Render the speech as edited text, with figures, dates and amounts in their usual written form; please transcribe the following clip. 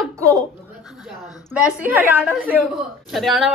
आपको, वैसे ही हरियाणा से हो, हरियाणा।